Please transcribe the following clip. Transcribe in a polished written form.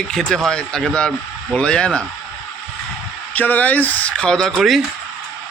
খেতে হয় তাকে তো আর বলা যায় না। চলো গাইস, খাওয়া দাওয়া করি।